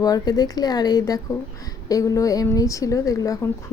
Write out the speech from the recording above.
বরকে দেখলে। আর এই দেখো এগুলো এমনিই ছিল, এগুলো এখন।